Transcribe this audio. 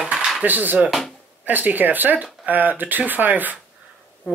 This is a SDKFZ, the 251.